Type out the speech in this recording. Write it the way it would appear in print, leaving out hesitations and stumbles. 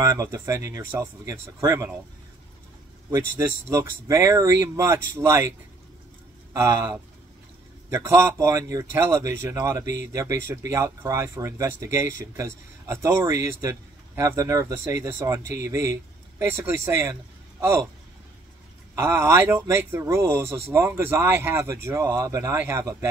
Of defending yourself against a criminal, which this looks very much like the cop on your television ought to be, there should be outcry for investigation, because authorities that have the nerve to say this on TV, basically saying, oh, I don't make the rules as long as I have a job and I have a bed.